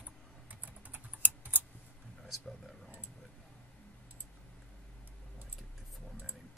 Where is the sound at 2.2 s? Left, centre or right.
Centre.